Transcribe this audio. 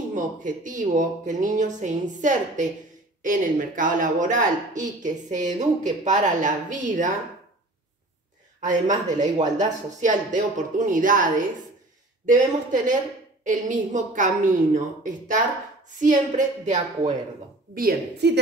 Mismo objetivo, que el niño se inserte en el mercado laboral y que se eduque para la vida, además de la igualdad social de oportunidades, debemos tener el mismo camino, estar siempre de acuerdo. Bien, si